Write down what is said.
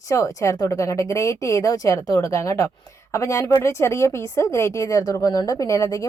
ചേർത്ത് കൊടുക്കാം കേട്ടോ. ഗ്രേറ്റ് ചെയ്തോ ചേർത്ത് കൊടുക്കാം കേട്ടോ. അപ്പോൾ ഞാനിപ്പോൾ ഒരു ചെറിയ പീസ് ഗ്രേറ്റ് ചെയ്ത് ചേർത്ത് കൊടുക്കുന്നുണ്ട്. പിന്നെ അതിനകത്തേക്ക്